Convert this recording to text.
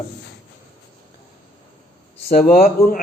സവാഉൻ.